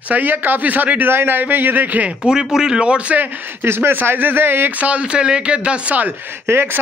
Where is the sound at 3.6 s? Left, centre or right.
Right.